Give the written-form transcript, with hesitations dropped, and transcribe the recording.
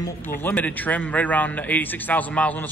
The limited trim, right around 86,000 miles on the